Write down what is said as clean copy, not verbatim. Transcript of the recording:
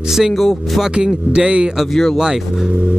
single fucking day of your life.